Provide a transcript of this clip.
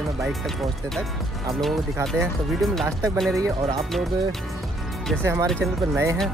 में बाइक तक पहुंचते तक आप लोगों को दिखाते हैं। तो वीडियो में लास्ट तक बने रहिए और आप लोग जैसे हमारे चैनल पर नए हैं।